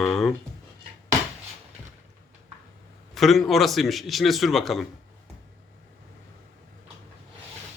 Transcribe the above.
Fırın orasıymış. İçine sür bakalım.